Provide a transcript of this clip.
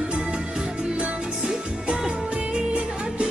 Maksud kawin.